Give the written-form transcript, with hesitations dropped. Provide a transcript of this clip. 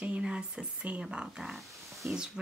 Dane has to say about that. He's